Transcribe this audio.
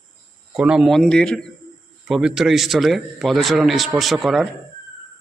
কোনো মন্দির পবিত্র স্থলে পদচরণ স্পর্শ করার।